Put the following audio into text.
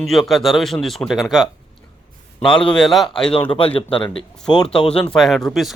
యొక్క ధర విషయం తీసుకుంటే కనుక 4,500 రూపాయలు చెప్తున్నారండి. 4,500 రూపీస్.